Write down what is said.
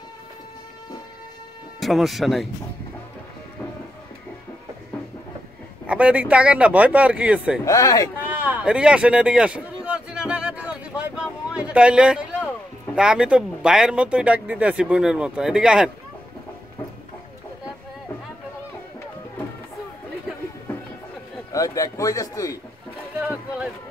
সমস্যা নাই। আবার এদিক তাকান না, ভয় পাওয়ার কি আছে? এদিকে আসেন, এদিকে আসেন। তাইলে আমি তো ভাইয়ের মতোই ডাক দিতেছি, বোনের মতো। এদিকে আসেন। দেখ কই যাস তুই?